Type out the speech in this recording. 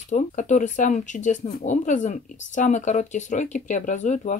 который самым чудесным образом и в самые короткие сроки преобразует вашу